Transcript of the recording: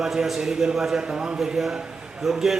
છે, આ શેરી ગરબા છે, આ તમામ જગ્યા યોગ્ય.